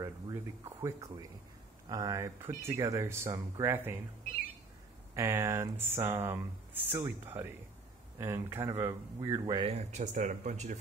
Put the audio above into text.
Really quickly, I put together some graphene and some silly putty in kind of a weird way. I tested out a bunch of different